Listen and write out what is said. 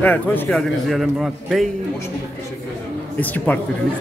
Evet, hoş geldiniz diyelim Murat Bey. Hoş bulduk, teşekkür ederim. Eski partneriniz.